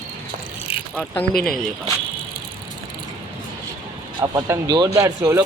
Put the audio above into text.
પતંગ બી નહીં દેખાતો. આ પતંગ જોરદાર છે ઓલો.